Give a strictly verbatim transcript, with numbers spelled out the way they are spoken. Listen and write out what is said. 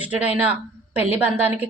కృష్ణుడైనా పెళ్లి బంధానికి.